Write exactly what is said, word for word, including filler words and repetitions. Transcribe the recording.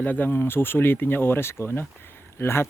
Talagang susulitin niya oras ko, no? Lahat.